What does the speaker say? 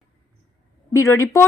Bureau report.